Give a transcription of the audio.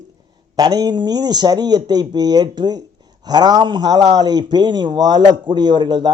தனையின் மீது ஷரியத்தை ஏற்று ஹராம் ஹலாலை பேணி வாழக்கூடியவர்கள் தான்.